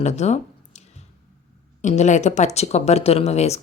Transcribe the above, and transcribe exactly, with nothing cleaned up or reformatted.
ఉండదు. ఇందులో అయితే పచ్చి కొబ్బరి తురుము వేసుకు.